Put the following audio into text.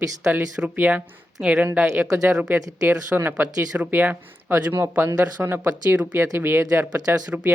45 રૂપિયા, એરંડા 1000 રૂપિયાથી 1325 રૂપિયા, અજમો 1525 રૂપિયાથી 2050 રૂપિયા.